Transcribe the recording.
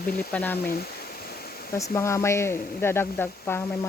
Bili pa namin. Tapos mga may idadagdag pa, may mga